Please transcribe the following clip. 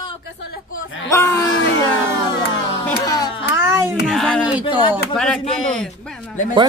Que solo es cosa. Ay, un manzanito. ¿Para qué? Bueno.